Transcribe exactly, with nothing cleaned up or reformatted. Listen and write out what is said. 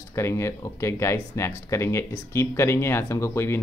करेंगे। Okay guys, next करेंगे, skip करेंगे। यहाँ से हमको कोई भी।